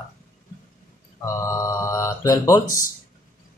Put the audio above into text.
12 volts.